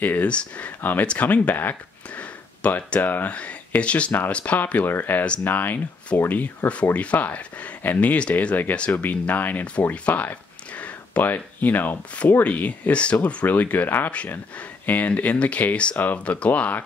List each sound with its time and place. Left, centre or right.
0.0 s speech: left
0.7 s speech: left
2.6 s speech: left
3.0 s speech: left
4.8 s speech: left